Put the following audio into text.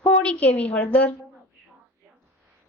થોડીક એવી હળદર.